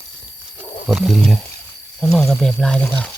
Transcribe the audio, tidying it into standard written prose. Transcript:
กดดึงเลย แล้วหน่อยก็แบบลายเลยเปล่า